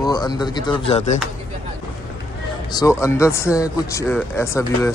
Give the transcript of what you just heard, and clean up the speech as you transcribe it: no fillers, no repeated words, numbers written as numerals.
वो अंदर की तरफ जाते हैं। सो अंदर से कुछ ऐसा व्यू है।